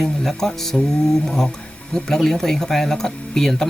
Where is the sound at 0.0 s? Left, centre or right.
Centre.